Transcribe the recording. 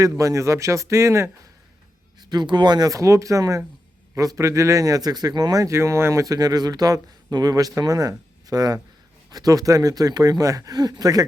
Придбані запчастини, спілкування з хлопцями, розподілення цих всіх моментів. І ми маємо сьогодні результат. Ну, вибачте мене, це хто в темі, той пойме. Так як.